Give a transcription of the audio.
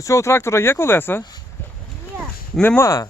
У цього трактора є колеса? Ні. Нема.